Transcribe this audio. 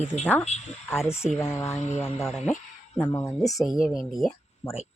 இதுதான் அரிசி வாங்கி வந்த உடனே நம்ம வந்து செய்ய வேண்டிய முறை.